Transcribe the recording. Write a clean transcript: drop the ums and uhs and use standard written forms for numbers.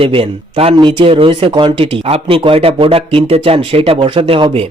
দেবেন। তার নিচে রয়েছে কোয়ান্টিটি, আপনি কয়টা প্রোডাক্ট কিনতে চান সেটা বসাতে হবে।